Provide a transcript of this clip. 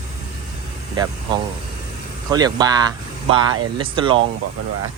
แบบห้องเขาเรียกบาร์ bar and restaurant บอกกันว่า